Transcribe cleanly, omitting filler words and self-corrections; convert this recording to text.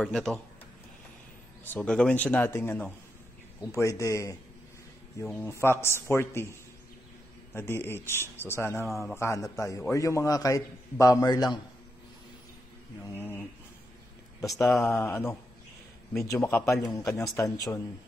Na to. So gagawin siya natin ano, kung pwede yung Fox 40 na DH. So sana makahanap tayo. Or yung mga kahit bomber lang. Yung basta ano, medyo makapal yung kanyang stanchion.